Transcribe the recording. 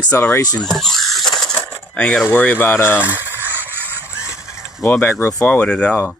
Acceleration. I ain't got to worry about going back real far with it at all.